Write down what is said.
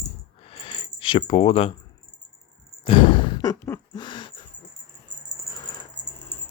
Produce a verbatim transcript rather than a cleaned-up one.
Ще погода.